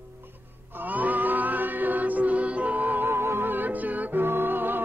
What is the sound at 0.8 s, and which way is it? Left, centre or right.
Music, right.